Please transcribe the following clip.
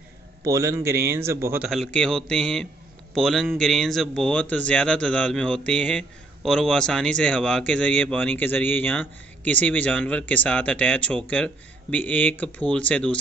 Pollen grains बहुत हल्के होते हैं। पोलन ग्रेन्स बहुत ज़्यादा तादाद में होते हैं और वो आसानी से हवा के ज़रिए, पानी के ज़रिए या किसी भी जानवर के साथ अटैच होकर भी एक फूल से दूसरे।